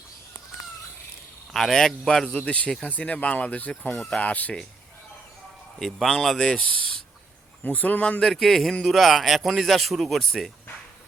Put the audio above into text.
আর একবার যদি শেখ হাসিনা বাংলাদেশে ক্ষমতা আসে, এই বাংলাদেশ মুসলমানদেরকে হিন্দুরা এখনই যা শুরু করছে।